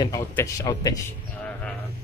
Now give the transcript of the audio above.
Autech.